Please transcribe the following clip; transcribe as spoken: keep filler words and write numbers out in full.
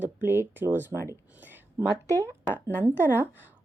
Plate close ಮಾಡಿ. ಮತ್ತು ನಂತರ.